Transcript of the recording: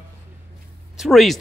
It's reasonable.